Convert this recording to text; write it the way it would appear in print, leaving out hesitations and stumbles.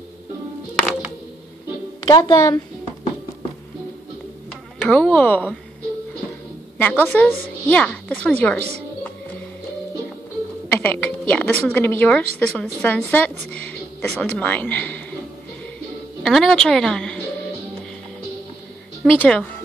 Got them. Cool. Necklaces? Yeah, this one's yours. I think. Yeah, this one's gonna be yours. This one's Sunset's. This one's mine. I'm gonna go try it on. Me too.